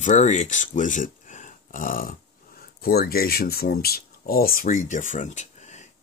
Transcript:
Very exquisite corrugation forms, all three different.